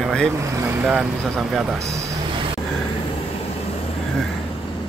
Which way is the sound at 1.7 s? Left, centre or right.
Right.